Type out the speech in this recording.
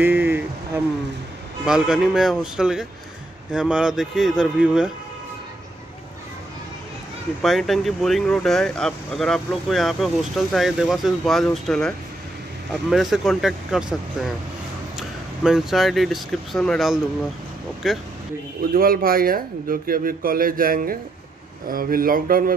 हम बालकनी में है हॉस्टल के, ये हमारा देखिए इधर व्यू है। ये पानी टंकी बोरिंग रोड है। अगर आप लोग को यहाँ पे हॉस्टल चाहिए, देवाशीष बॉयज हॉस्टल है, आप मेरे से कांटेक्ट कर सकते हैं। मैं इंस्टा ID description में डाल दूँगा। ओके, उज्जवल भाई हैं जो कि अभी कॉलेज जाएंगे, अभी लॉकडाउन में।